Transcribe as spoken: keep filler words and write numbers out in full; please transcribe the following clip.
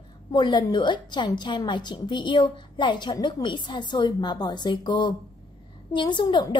Một lần nữa, chàng trai mà Trịnh Vi yêu lại chọn nước Mỹ xa xôi mà bỏ rơi cô. Những rung động.